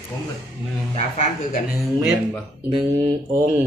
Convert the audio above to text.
ผมก็ หนึ่ง ตาฟางคือกัน 1 เม็ด แม่นบ่ หนึ่งองค์